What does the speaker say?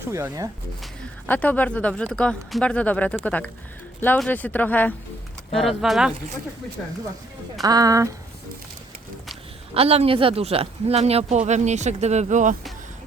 Czuja, nie? A to bardzo dobrze, tylko bardzo dobre, tylko tak. Laurze się trochę rozwala, Tak jak myślałem, zobacz. A dla mnie za duże. Dla mnie o połowę mniejsze, gdyby było.